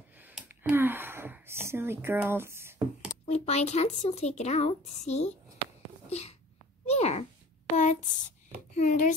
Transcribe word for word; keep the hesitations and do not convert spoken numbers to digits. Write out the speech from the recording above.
Silly girls. Wait, but I can't still take it out, see? There. But hmm, there's